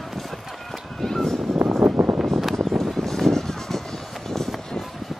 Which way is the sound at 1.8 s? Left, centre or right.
Centre.